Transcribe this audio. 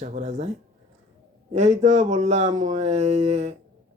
করা যায়। এই তো বললাম।